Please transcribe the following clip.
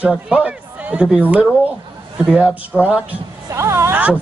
But it could be literal, it could be abstract. So.